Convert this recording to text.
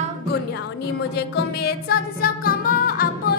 Gunya oni muje kombe tsad sa kambo apo.